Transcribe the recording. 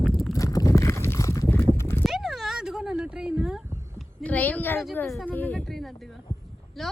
అదిగో నన్ను train. Train కాదు. ట్రైన్ అదిగో.